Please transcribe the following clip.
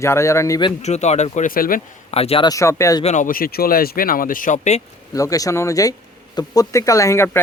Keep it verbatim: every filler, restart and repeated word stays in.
যারা যারা নেবেন দ্রুত অর্ডার করে ফেলবেন, আর যারা শপে আসবেন অবশ্যই চলে আসবেন আমাদের শপে লোকেশন অনুযায়ী। তো প্রত্যেকটা লেহেঙ্গার প্রাইস।